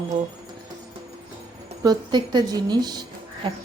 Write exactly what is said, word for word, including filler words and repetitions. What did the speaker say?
প্রত্যেকটা জিনিস এক।